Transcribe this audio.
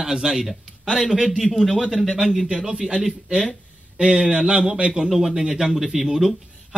Zaida. Haray no heddi huunde wootere nde ɓanginte ɗo fii alif e laamu, ɓay kon ɗon wonɗen e janngude fii muɗum.